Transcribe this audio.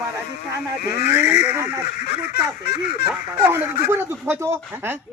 কখনো কিন্তু করে দুঃখ হয়তো, হ্যাঁ।